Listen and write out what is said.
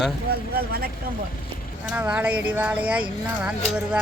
முதல் வணக்கம். ஆனால் வாழையடி வாழையா இன்னும் வாழ்ந்து வருவா.